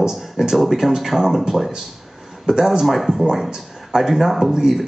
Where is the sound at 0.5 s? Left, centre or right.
Centre.